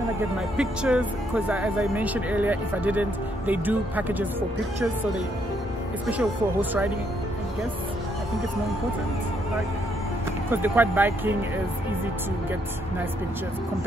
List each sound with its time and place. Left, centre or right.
0.6 s speech: centre
6.0 s speech: centre
10.5 s speech: centre